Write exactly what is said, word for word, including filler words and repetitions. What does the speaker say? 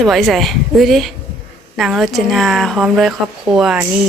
บ่อยใส่อุ้ยดิ นางรจนาพร้อมด้วยครอบครัวนี่.